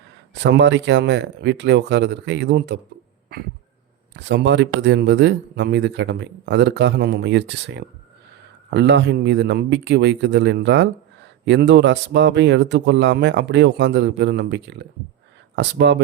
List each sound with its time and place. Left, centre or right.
0.3 s speech: right
4.1 s speech: right